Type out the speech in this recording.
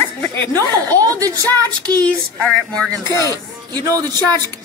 No, all the tchotchkes are at Morgan's house. You know the tchotchke.